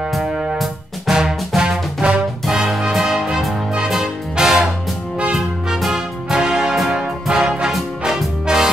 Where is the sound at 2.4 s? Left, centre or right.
Centre.